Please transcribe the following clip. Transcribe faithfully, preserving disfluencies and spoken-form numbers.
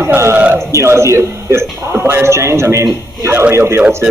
Uh, you know, if you if the players change, I mean, that way you'll be able to.